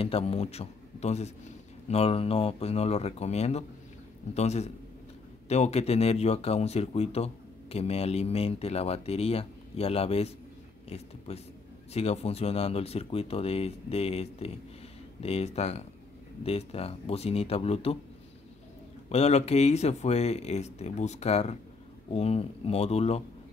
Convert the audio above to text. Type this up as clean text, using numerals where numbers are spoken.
Mucho. Entonces no, pues no lo recomiendo. Entonces tengo que tener yo acá un circuito que me alimente la batería y a la vez pues siga funcionando el circuito de esta bocinita Bluetooth. Bueno, lo que hice fue buscar un módulo.